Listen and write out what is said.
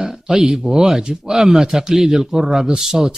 طيب وواجب. وأما تقليد القراء بالصوت.